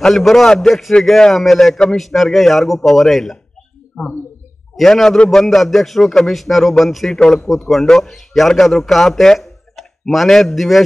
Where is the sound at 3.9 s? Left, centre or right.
Left.